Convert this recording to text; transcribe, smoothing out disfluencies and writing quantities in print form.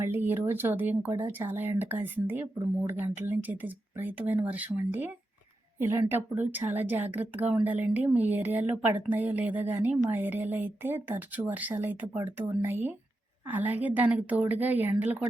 మళ్ళీ ఈరోజు ఉదయం కూడా చాలా ఎండ కాసింది. ఇప్పుడు 3 గంటల నుంచి అయితే విపరీతమైన వర్షం అండి. ఇలాంటప్పుడు చాలా జాగ్రత్తగా ఉండాలండి. మీ ఏరియాలో పడుతున్నాయో లేదో కానీ మా ఏరియాలో అయితే తరచూ వర్షాలు అయితే పడుతూ ఉన్నాయి. అలాగే దానికి తోడుగా ఎండలు కూడా.